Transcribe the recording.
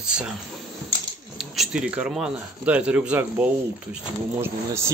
4 кармана. Да, это рюкзак-баул, то есть его можно носить.